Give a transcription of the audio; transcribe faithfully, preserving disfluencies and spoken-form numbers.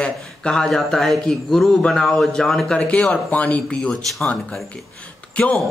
कहा जाता है कि गुरु बनाओ जान करके और पानी पियो छान करके। क्यों?